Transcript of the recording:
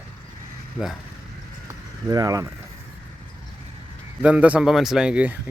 ഇതാ ഇതൊരാളാണ്. ഇതെന്താ സംഭവം മനസ്സിലായി എനിക്ക്?